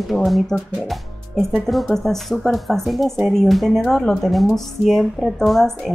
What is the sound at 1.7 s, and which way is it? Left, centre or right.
Speech, centre.